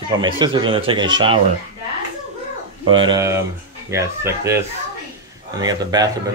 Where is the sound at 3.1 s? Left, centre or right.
Centre.